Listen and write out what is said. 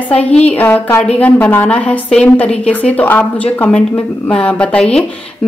ऐसा ही कार्डिगन बनाना है सेम तरीके से तो आप मुझे कमेंट में बताइए।